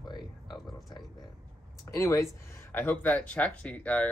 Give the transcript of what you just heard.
A little tiny bit. Anyways, I hope that checked.